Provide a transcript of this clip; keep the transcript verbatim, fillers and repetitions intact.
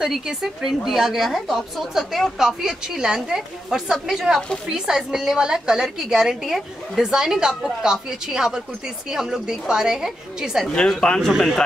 तरीके से प्रिंट दिया गया है, तो आप सोच सकते हैं। और काफी अच्छी लेंथ है और सब में जो है आपको फ्री साइज मिलने वाला है, कलर की गारंटी है, डिजाइनिंग आपको काफी अच्छी यहाँ पर कुर्तीज की हम लोग देख पा रहे हैं। जी सर, ये पाँच सौ पैंतालीस।